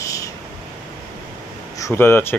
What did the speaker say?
সুতা যাচ্ছে।